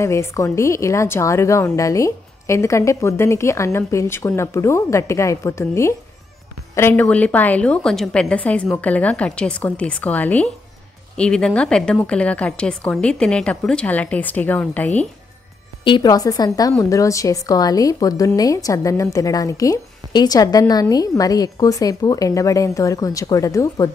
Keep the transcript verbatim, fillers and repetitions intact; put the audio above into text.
వేసుకోండి. ఇలా జారుగా ఉండాలి, ఎందుకంటే పొద్దునకి అన్నం పీల్చుకున్నప్పుడు గట్టిగా అయిపోతుంది. రెండు ఉల్లిపాయలు కొంచెం పెద్ద సైజు ముక్కలుగా కట్ చేసుకొని తీసుకోవాలి. ఈ విధంగా పెద్ద ముక్కలుగా కట్ చేసుకోండి, తినేటప్పుడు చాలా టేస్టీగా ఉంటాయి. ఈ ప్రాసెస్ అంతా ముందు రోజు చేసుకోవాలి పొద్దున్నే చద్దన్నం తినడానికి. ఈ చద్దన్నాన్ని మరి ఎక్కువసేపు ఎండబడేంత వరకు ఉంచకూడదు.